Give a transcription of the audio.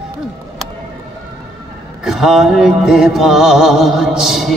갈대밭이.